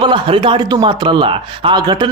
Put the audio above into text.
ಹರಿದಾಡಿದ್ದು ಮಾತ್ರ ಅಲ್ಲ, ಆ ಘಟನೆ.